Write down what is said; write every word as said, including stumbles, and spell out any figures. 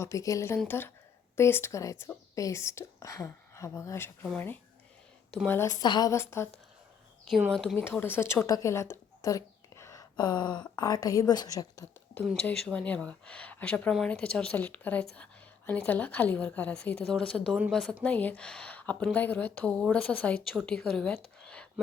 Copy केल्यानंतर paste करायचं. Paste, हां, हा बघा, अशाप्रमाणे तुम्हाला सहा बसतात किंवा तुम्ही थोडंसं छोटं केलात तर आठही बसू शकतात तुमच्या हिशोबाने. हे बघा, अशाप्रमाणे त्याच्यावर सिलेक्ट करायचं आणि त्याला खालीवर करायचं. इथं थोडंसं दोन बसत नाही आहे. आपण काय करूयात, थोडंसं साईज छोटी करूयात.